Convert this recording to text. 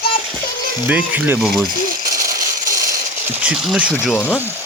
Bekle babacığım. Çıkmış ucu onun.